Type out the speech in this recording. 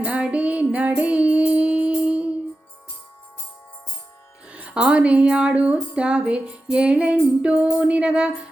ನಡಿ ನಡಿ. ಆನೆಯಾಡುತ್ತವೆ ಏಳೆಂಟು ನಿನಗ.